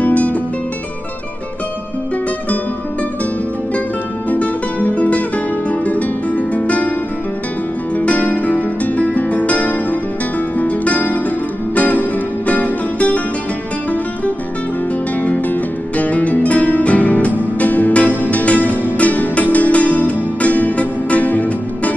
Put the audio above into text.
(no speech)